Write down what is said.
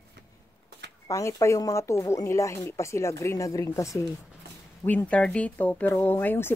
Pangit pa yung mga tubo nila, hindi pa sila green na green kasi winter dito. Pero ngayong